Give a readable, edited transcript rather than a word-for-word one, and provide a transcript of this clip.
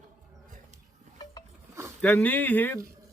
त्यांनी हे.